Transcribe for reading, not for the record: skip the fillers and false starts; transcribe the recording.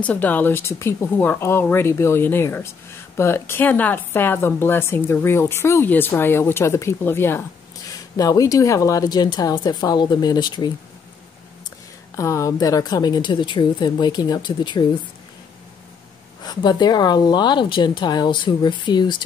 Of dollars to people who are already billionaires, but cannot fathom blessing the real true Yisrayl, which are the people of Yah. Now, we do have a lot of Gentiles that follow the ministry, that are coming into the truth and waking up to the truth. But there are a lot of Gentiles who refuse to